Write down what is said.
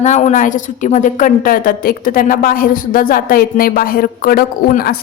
ना उन्हाळ्याच्या सुट्टीमध्ये कंटाळतात. एक तर त्यांना बाहेरसुद्धा जाता येत नाही, बाहेर कडक ऊन.